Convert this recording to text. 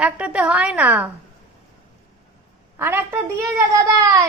একটাতে হয় না, আর একটা দিয়ে যা দাদা।